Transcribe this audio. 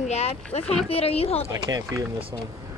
Dad, what kind of food are you holding? I can't feed him this one.